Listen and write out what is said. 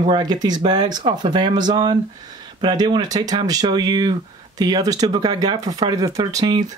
Where I get these bags off of Amazon. But I did want to take time to show you the other steelbook I got for Friday the 13th.